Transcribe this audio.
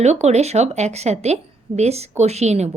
ভালো করে সব একসাথে বেশ কষিয়ে নেব।